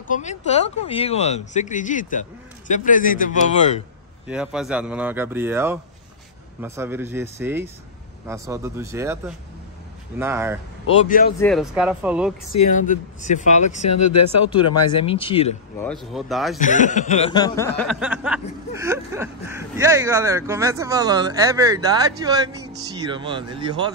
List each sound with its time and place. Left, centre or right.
0.1 s speech: centre
4.3 s speech: centre
11.1 s speech: left
11.3 s speech: centre
12.5 s speech: left
15.9 s speech: centre
16.5 s speech: left
17.7 s speech: centre